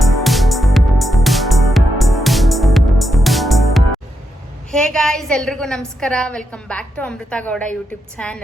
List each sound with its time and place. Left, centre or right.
0.0 s music: centre
4.7 s a woman's voice: centre